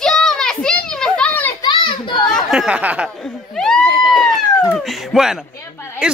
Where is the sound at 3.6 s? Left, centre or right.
Centre.